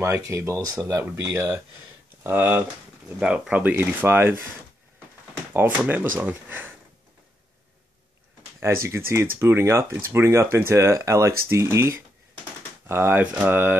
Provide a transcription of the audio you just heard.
cable, so that would be about probably 85, all from Amazon. As you can see, it's booting up. It's booting up into LXDE. I've